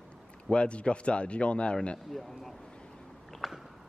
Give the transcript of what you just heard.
Where did you go off that? Did you go on there, innit? Yeah, on that.